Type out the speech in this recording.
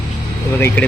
हे बघा इकडे.